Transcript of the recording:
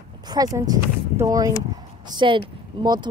present during said multiple.